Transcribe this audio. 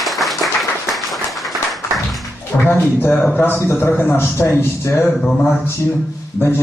Kochani, te oklaski to trochę na szczęście, bo Marcin będzie